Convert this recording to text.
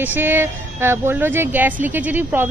এসে বললো যে গ্যাস লিকেজেরই প্রবলেম।